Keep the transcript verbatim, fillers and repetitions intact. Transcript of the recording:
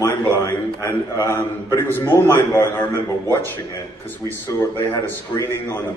Mind-blowing, and um, but it was more mind-blowing. I remember watching it because we saw they had a screening on the